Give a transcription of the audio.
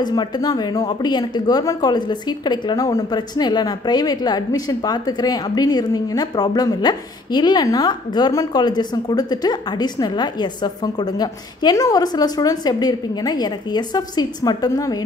மட்டும்தான் வேணும், அப்படி எனக்கு கவர்மெண்ட் காலேஜில் சீட் கிடைக்கலன்னா ஒன்றும் பிரச்சனை இல்லை, நான் ப்ரைவேட்டில் அட்மிஷன் பார்த்துக்கிறேன் அப்படின்னு இருந்தீங்கன்னா ப்ராப்ளம் இல்லை. இல்லைன்னா கவர்மெண்ட் காலேஜஸும் கொடுத்துட்டு அடிஷ்னலாக எஸ்எஃப்பும் கொடுங்க. இன்னும் ஒரு சில ஸ்டூடெண்ட்ஸ் எப்படி இருப்பீங்கன்னா, எனக்கு எஸ்எஃப் சீட்ஸ் மட்டும்தான் வேணும்.